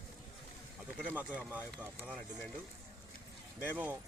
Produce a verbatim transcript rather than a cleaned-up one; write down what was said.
అదొకటే మాకు మా యొక్క ప్రధాన డిమాండ్. మేము.